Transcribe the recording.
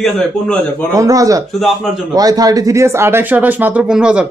ঠিক আছে ভাই, 15,000। 15,000। শুধু আপনার জন্য। Y33s 8/128 মাত্র 15,000।